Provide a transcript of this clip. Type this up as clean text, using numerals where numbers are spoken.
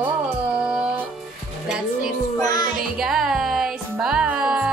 That's it for today, guys. Bye!